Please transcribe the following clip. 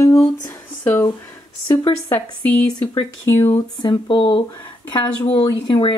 So super sexy, super cute, simple, casual. You can wear it.